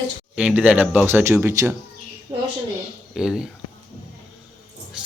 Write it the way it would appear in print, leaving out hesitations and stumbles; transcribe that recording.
ఏంటిది ఆ డబ్బా? ఒకసారి చూపించు. లోషన్. ఏది?